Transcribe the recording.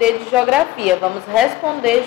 De Geografia. Vamos responder